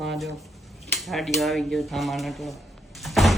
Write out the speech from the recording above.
હા, જો ગાડીઓ આવી ગયો સામાન એટલો.